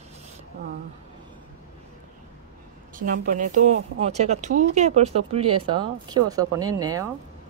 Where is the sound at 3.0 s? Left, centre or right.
Right; by 7.1 s centre.